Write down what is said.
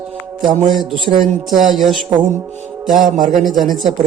त्यामुळे दुसऱ्यांचा यश पाहून त्या मार्गाने जाण्याचा प्रयत्न.